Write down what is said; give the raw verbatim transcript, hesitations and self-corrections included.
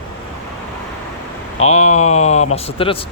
아, 막 스트레스.